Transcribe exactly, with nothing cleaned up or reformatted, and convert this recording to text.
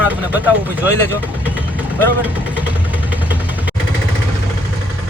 તમને બતાવું, પછી જોઈ લેજો, બરોબર.